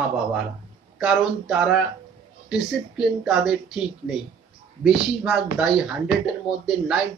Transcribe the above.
বাবার, কারণ তারা ডিসিপ্লিন তাদের ঠিক নেই। বেশিরভাগ দায়ী 100-এর মধ্যে।